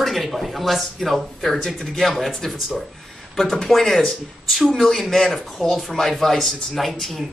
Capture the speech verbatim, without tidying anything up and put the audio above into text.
Hurting anybody unless, you know, they're addicted to gambling. That's a different story. But the point is, two million men have called for my advice since nineteen.